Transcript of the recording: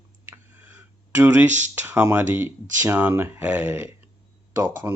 Tourist হামারি জান হ্যায়। তখন।